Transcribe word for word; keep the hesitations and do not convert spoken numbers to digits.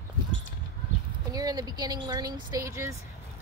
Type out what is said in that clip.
When you're in the beginning learning stages,